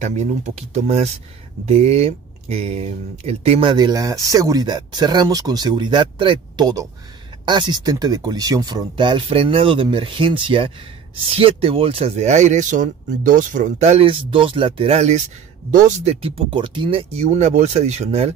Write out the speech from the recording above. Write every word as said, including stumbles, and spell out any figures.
También un poquito más de eh, el tema de la seguridad. Cerramos con seguridad, trae todo. Asistente de colisión frontal, frenado de emergencia, siete bolsas de aire, son dos frontales, dos laterales, dos de tipo cortina y una bolsa adicional.